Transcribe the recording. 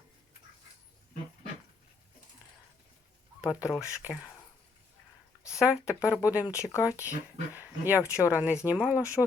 Потрошки. Все, тепер будемо чекати. Я вчора не знімала, що.